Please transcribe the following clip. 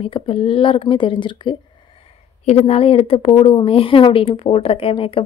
Makeup எல்லாருக்குமே தெரிஞ்சிருக்கு, இருந்தாலும் எடுத்து போடுவோமே அப்படின்னு போட்டிருக்கேன் மேக்கப்.